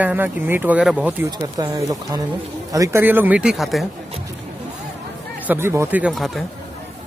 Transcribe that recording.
है ना कि मीट वगैरह बहुत यूज करता है ये लोग खाने में, अधिकतर ये लोग मीट ही खाते हैं, सब्जी बहुत ही कम खाते हैं।